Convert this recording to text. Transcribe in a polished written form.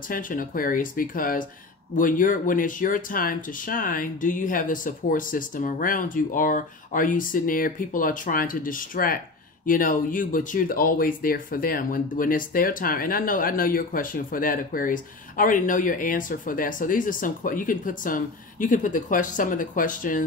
Attention, Aquarius, because when it's your time to shine, do you have the support system around you, or are you sitting there, people are trying to distract, you know, you, but you're always there for them when it's their time? And I know your question for that, Aquarius. I already know your answer for that. So these are some, you can put the question, some of the questions.